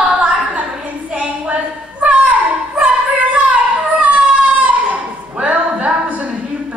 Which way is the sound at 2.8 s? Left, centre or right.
Right.